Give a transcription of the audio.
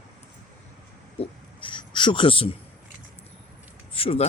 Şu kısım. Şurada.